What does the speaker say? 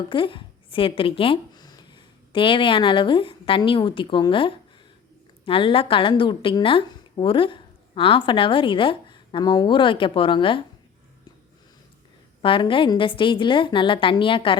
அளவுக்கு சேர்த்துருக்கேன். தேவையான அளவு தண்ணி ஊற்றிக்கோங்க. நல்லா கலந்து விட்டிங்கன்னா ஒரு 1/2 அன் ஹவர் இதை நம்ம ஊற வைக்க போகிறோங்க. பாருங்கள், இந்த ஸ்டேஜில் நல்லா தண்ணியாக.